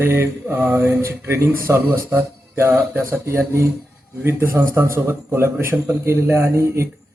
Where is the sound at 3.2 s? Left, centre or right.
Right.